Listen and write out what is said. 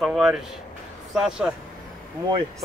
Товарищ Саша мой.